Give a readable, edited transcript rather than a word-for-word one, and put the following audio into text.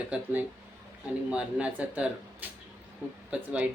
शकत नाही आणि मरणाचं तर खूपच वाईट.